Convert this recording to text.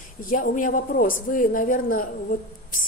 У меня вопрос. Вы, наверное, вот.